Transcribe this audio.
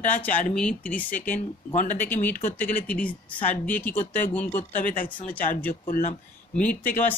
4 minute 30 second. ঘন্টা থেকে minute করতে গেলে 30 60 দিয়ে কী করতে হবে? গুণ করতে হবে, তার সঙ্গে 4 যোগ করলাম। মিনিট থেকে আবার।